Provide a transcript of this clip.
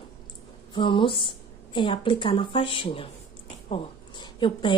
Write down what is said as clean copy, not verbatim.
Vamos aplicar na faixinha. Ó, eu pego.